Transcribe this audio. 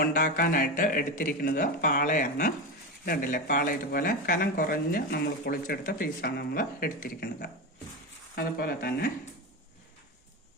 ഉണ്ടാക്കാനായിട്ട് എടുത്തിരിക്കുന്നത് പാളയാണ്. ഇതുണ്ടല്ലേ, പാള ഇതുപോലെ കനം കുറഞ്ഞ് നമ്മൾ പൊളിച്ചെടുത്ത പീസാണ് നമ്മൾ എടുത്തിരിക്കുന്നത്. അതുപോലെ തന്നെ.